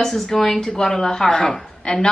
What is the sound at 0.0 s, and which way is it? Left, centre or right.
Speech, centre.